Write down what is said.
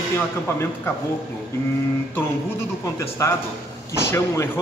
Tem um acampamento caboclo em Trombudo do Contestado, que chamam